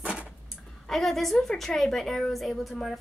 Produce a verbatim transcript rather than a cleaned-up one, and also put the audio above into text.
I got this one for Trey, but never was able to modify.